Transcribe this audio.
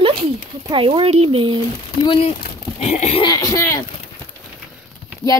Looky, a priority man. You wouldn't. Yeah.